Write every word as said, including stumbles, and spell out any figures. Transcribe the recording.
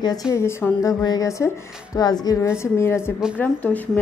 গেছে, এই যে সন্ধ্যা হয়ে গেছে। তো আজকে রয়েছে মেয়ের প্রোগ্রাম, তো।